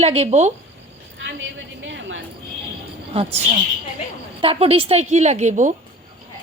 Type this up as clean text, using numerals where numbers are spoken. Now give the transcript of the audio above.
লাগে বউ? আমি এবারে মেহমান। আচ্ছা, তারপর রিস্তায় কি লাগে বউ?